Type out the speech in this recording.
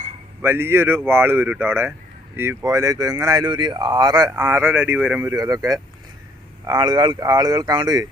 വലിയൊരു വാള് വരും കേട്ടോ അവിടെ. ഈ പുഴയിലേക്ക് എങ്ങനെയായാലും ഒരു 6-6.5 അടി ഉയരം വരും. അതൊക്കെ ആളുകൾക്ക് അങ്ങോട്ട്.